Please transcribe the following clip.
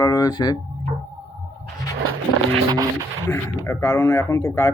রয়েছে। কারণ এখন তো।